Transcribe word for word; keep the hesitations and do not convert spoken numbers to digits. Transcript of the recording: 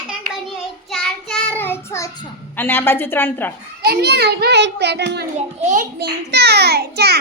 બની હોય ચાર ચાર હોય છ છ. અને આ બાજુ ત્રણ ત્રણ. એક પેટર્ન મળી, એક બે ત્રણ ચાર.